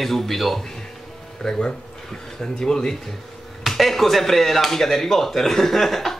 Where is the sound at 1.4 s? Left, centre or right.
Centre.